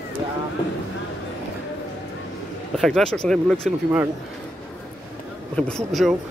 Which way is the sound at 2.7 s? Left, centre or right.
Centre.